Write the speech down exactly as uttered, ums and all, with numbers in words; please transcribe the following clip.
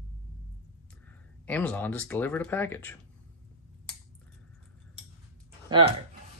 Amazon just delivered a package. All right.